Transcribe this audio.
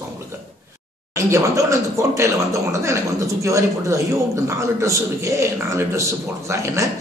உங்களுக்கு. இங்கே வந்தவொடனே இந்த கோட்டையில் வந்தவொடனே தான் எனக்கு வந்து தூக்கி வாரி போட்டது, ஐயோ இந்த 4 ட்ரெஸ் இருக்கே, 4 ட்ரெஸ்ஸு போடுறதா என்ன?